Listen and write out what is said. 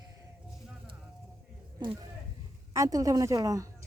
আর তুলতে হবে না, চলো।